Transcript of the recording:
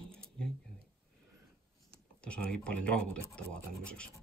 Ai, ai. Tässä on ainakin paljon rauhoitettavaa tämmöiseksi.